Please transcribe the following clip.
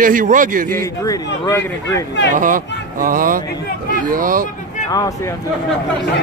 Yeah, he rugged. Yeah, he gritty. Rugged and gritty. Yep. I don't see him too.